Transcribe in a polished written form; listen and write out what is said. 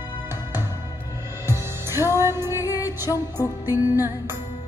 Theo em nghĩ trong cuộc tình này.